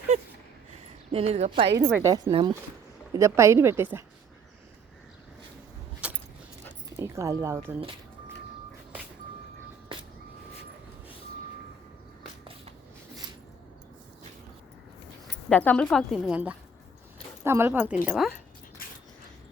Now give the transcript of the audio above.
నేను ఇదిగో పైన పెట్టేస్తున్నాము, ఇదో పైన పెట్టేసా. ఈ కాలు లాగుతుంది. దా తమలపాకు తింది కదా, తమలపాకు తింటావా?